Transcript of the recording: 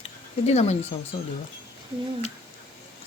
Pwede naman yung sawsaw, di ba? Yeah.